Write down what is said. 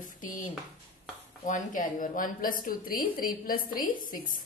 15. 1 carry over. 1 plus 2 3, 3 plus 3 6.